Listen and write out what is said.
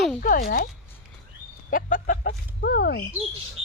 কই ভাই? কই?